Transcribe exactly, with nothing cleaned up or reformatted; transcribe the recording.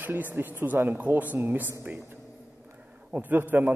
Schließlich zu seinem großen Mistbeet und wird, wenn man